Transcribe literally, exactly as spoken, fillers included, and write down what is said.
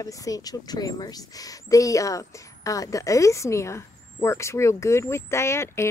Essential tremors. The, uh, uh, the Usnea works real good with that. And